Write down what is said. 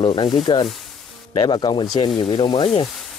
Lượt đăng ký kênh để bà con mình xem nhiều video mới nha.